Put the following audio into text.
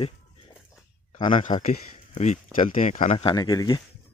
खाना खा के अभी चलते हैं खाना खाने के लिए।